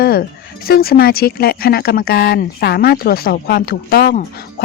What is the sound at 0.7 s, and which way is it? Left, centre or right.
Speech, left.